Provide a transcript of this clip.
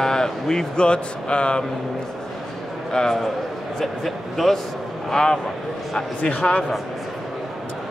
We've got those are they have.